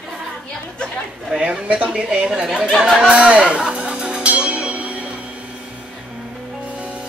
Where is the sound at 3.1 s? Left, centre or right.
Right.